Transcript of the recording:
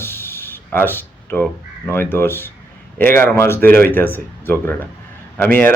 8, 9, 10, 11 মাস ধরে হইতেছে ঝগড়াটা। আমি এর